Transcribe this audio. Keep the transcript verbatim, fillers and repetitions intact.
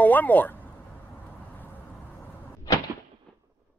One more.